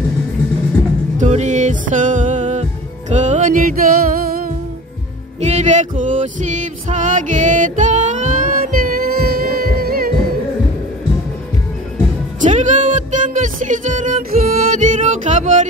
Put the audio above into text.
둘이서 거닐던 194계단에 즐거웠던 그 시절은 그 어디로 가버리.